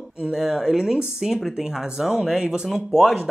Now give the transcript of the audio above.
Né, ele nem sempre tem razão, né? E você não pode dar